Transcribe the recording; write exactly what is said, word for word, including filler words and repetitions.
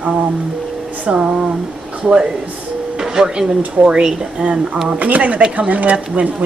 Um, some clothes were inventoried, and um, anything that they come in with when, when.